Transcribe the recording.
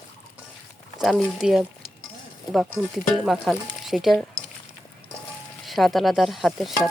চামিচ দিয়ে বা খুন্তি দিয়ে মাখান, সেটার স্বাদ আলাদা, হাতের স্বাদ।